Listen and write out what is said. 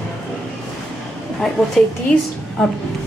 All right, we'll take these up.